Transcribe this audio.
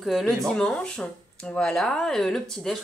Le dimanche, voilà, le petit-déj.